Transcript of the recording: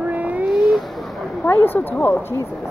Why are you so tall? Jesus.